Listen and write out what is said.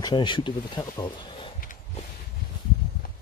Try and shoot it with a catapult.